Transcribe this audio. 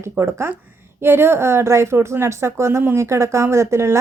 കൊടുക്കാം. ഈ ഒരു ഡ്രൈ ഫ്രൂട്ട്സും നട്ട്സൊക്കെ ഒന്ന് മുങ്ങിക്കിടക്കാൻ വിധത്തിലുള്ള.